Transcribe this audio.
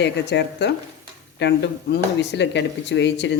ഒക്കെ ചേർത്ത് 2-3 വിസിലൊക്കെ അടുപ്പിച്ച് വേവിച്ചിരുന്ന.